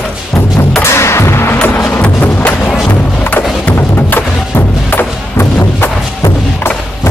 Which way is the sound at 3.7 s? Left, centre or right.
Left.